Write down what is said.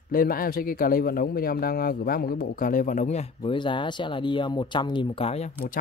Lên mã em sẽ cái cà lê vặn ống, bên em đang gửi bác một cái bộ cà lê vặn ống nha, với giá sẽ là đi 100.000 một cái nhá.